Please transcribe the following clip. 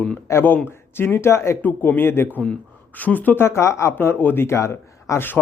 এবং চিনিটা একটু কমিয়ে দেখুন। সুস্থ থাকা আপনার অধিকার। আর।